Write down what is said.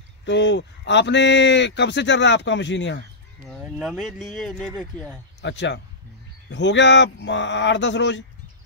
तो आपने कब से चल रहा है आपका मशीन यहाँ? नवे लिए लेवे किया है। अच्छा, हो गया 8-10 रोज?